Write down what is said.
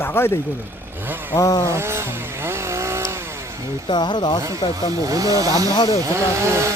나가야 돼, 이거를. 아, 참. 뭐 이따 하루 나왔으니까 일단 뭐 오늘 남은 하루에 어쨌든 또.